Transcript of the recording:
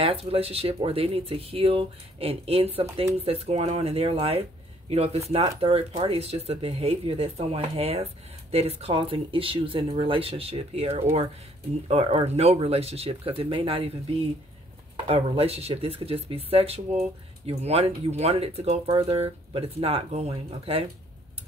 Relationship, or they need to heal and end some things that's going on in their life. You know, if it's not third party, it's just a behavior that someone has that is causing issues in the relationship here, or no relationship, because it may not even be a relationship. This could just be sexual. You wanted it to go further, but it's not going, okay?